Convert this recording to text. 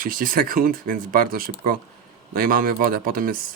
30 sekund, więc bardzo szybko. No i mamy wodę, potem jest.